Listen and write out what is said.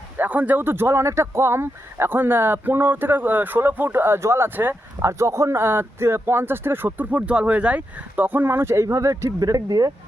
এখন যেহেতু জল অনেকটা কম, এখন 15 থেকে 16 ফুট জল আছে। আর যখন 50 থেকে 70 ফুট জল হয়ে যায়, তখন মানুষ এইভাবে ঠিক ব্রেক দিয়ে।